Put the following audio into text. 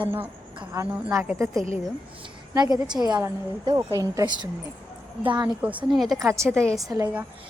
కాను నాకైతే తెలీదు. నాకైతే చేయాలనేది అయితే ఒక ఇంట్రెస్ట్ ఉంది. దానికోసం నేనైతే ఖర్చు అయితే చేస్తలేగా.